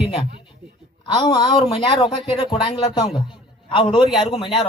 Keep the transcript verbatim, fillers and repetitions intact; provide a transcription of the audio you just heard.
ಅವ ಅವ್ರ ಮನ್ಯಾಗ ರೊಕ್ಕ ಕೇಳಿ ಕೊಡಂಗಿಲ್ಲ ಅವಂಗ. ಆ ಹುಡುಗರಿಗೆ ಯಾರಿಗೂ ಮನ್ಯಾಗ.